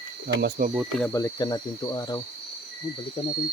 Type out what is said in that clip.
Mas mabuti na balikan natin to araw. Oh, balikan natin.